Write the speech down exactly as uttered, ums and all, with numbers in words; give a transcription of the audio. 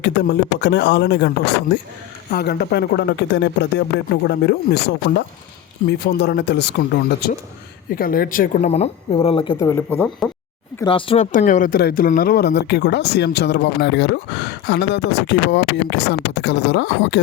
నొక్కితే మళ్ళీ పక్కనే ఆల్ అనే గంట వస్తుంది. ఆ గంట పైన కూడా నొక్కితేనే ప్రతి అప్డేట్ను కూడా మీరు మిస్ అవ్వకుండా మీ ఫోన్ ద్వారానే తెలుసుకుంటూ ఉండొచ్చు. ఇక లేట్ చేయకుండా మనం వివరాలకైతే వెళ్ళిపోదాం. ఇక రాష్ట్ర వ్యాప్తంగా ఎవరైతే రైతులు ఉన్నారో వారందరికీ కూడా సీఎం చంద్రబాబు నాయుడు గారు అన్నదాత సుఖీభవ, పీఎం కిసాన్ పథకాల ద్వారా ఒకే.